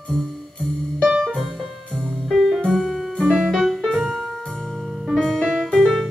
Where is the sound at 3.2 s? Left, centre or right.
Centre.